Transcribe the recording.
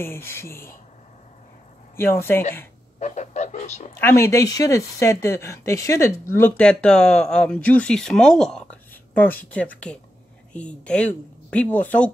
Is she? You know what I'm saying? What the fuck is she? I mean, they should have said that. They should have looked at the Jussie Smollett's birth certificate. People were so